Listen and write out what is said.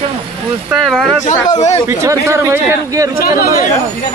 पूछता है भारत। पीछे सर, वहीं पे रुकिए, रुकिए, रुकिए।